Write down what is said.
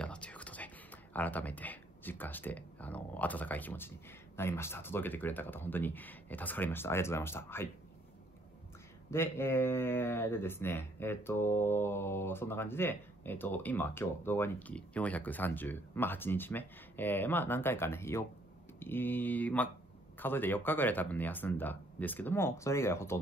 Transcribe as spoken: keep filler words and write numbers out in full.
だなということで、改めて実感して、あの、温かい気持ちになりました。届けてくれた方、本当に助かりました。ありがとうございました。はい。で、えー、でですね、えっと、そんな感じで、えっと、今、今日、動画日記よんひゃくさんじゅうはちにちめ、えー、まあ、何回かね、よ、いまあ、数えてよっかぐらい多分ね、休んだんですけども、それ以外ほとんど